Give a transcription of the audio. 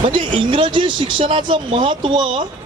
म्हणजे इंग्रजी शिक्षणाचं महत्त्व.